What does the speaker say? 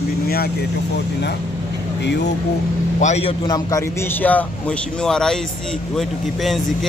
Mbinu yake tofauti na yuku. Kwa hiyo tunamkaribisha Mheshimiwa Rais wetu kipenzi.